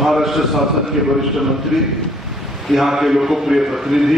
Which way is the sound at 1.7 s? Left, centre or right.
Centre.